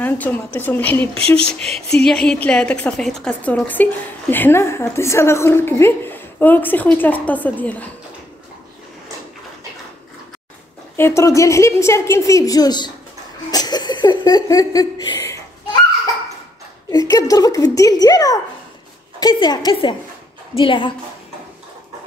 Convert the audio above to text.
هانتوما عطيتهم الحليب بجوج. سيليا حيت لها هذاك صافي حيت قاستو روكسي الحنا عطيتها الآخر الكبير، وروكسي خويت لها في الطاسه ديالها. ايطرو ديال الحليب مشاركين فيه بجوج. كضربك بالديل ديالها. قيسها قيسها ديالها.